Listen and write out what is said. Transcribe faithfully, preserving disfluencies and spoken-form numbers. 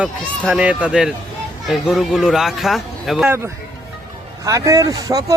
স্থানে তাদের গরুগুলো রাখা এবং হাটের সকল।